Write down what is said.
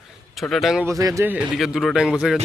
ছোটো ট্যাঙ্কও বসে গেছে, এদিকে দুটো ট্যাঙ্ক বসে গেছে।